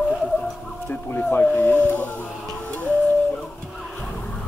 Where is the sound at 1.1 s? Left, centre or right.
Left.